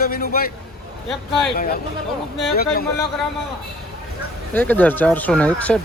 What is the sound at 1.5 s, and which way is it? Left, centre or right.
A man's voice, left.